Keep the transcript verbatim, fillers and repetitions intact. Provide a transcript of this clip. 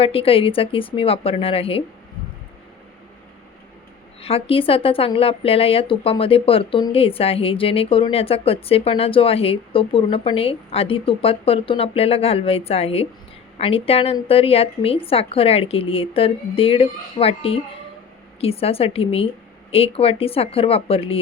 वाटी कैरीचा किस मी वापरणार आहे. हा किस आता चांगला आपल्याला या तुपामध्ये परतून घ्यायचा आहे, जेणेकरून याचा कच्चेपणा जो आहे तो पूर्णपणे आधी तुपात परतून आपल्याला घालवायचा आहे. आणि त्यानंतर यात मी साखर ॲड केली आहे. तर दीड वाटी किसासाठी मी एक वाटी साखर वापरली.